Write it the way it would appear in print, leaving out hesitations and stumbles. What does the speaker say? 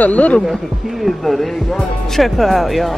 A little. Kids though, they ain't got it. Check her out, you all.